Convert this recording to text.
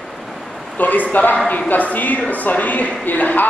तो इस तरह की तफसीर सरीह इल्हाद।